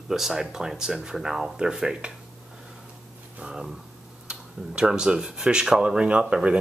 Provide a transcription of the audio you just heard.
the side plants in for now. They're fake. In terms of fish coloring up, everything